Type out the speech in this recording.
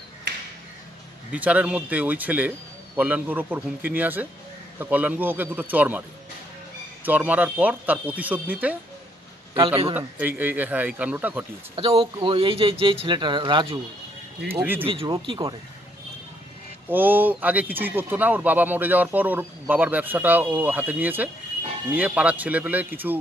বিচারের মধ্যে ওই ছেলে কল্যাণ গুহর ওপর হুমকি নিয়ে আসে। তা কল্যাণ গুহ ওকে দুটো চর মারে। চর মারার পর তার প্রতিশোধ নিতে এই কাণ্ডটা ঘটিয়েছে। আচ্ছা, ও এই যে ছেলেটা রাজু, রিজু, ও কি করে? ও আগে কিছুই করতো না। ওর বাবা মরে যাওয়ার পর ওর বাবার ব্যবসাটা ও হাতে নিয়েছে, নিয়ে পাড়ার ছেলেপেলে কিছু।